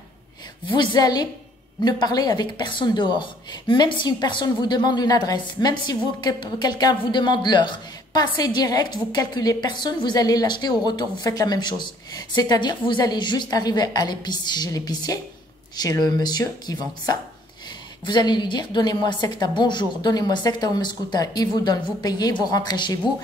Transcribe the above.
Vous allez ne parler avec personne dehors. Même si une personne vous demande une adresse, même si quelqu'un vous demande l'heure, passez direct, vous calculez personne, vous allez l'acheter au retour, vous faites la même chose. C'est-à-dire, vous allez juste arriver chez l'épicier, chez le monsieur qui vend ça. Vous allez lui dire, donnez-moi secta bonjour, donnez-moi secta ou mescouta. Il vous donne, vous payez, vous rentrez chez vous.